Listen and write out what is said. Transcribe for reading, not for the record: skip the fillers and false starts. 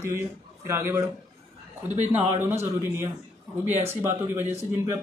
हुई है, फिर आगे बढ़ो। खुद पे इतना हार्ड होना ज़रूरी नहीं है, वो भी ऐसी बातों की वजह से जिन पे आप।